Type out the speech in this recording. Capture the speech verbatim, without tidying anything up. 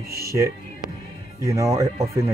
Shit, you know, off in the